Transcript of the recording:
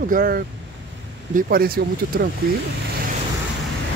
O lugar me pareceu muito tranquilo.